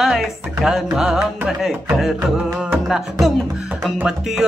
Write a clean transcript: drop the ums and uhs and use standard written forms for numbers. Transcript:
इसका नाम है कोरोना। तुम मत।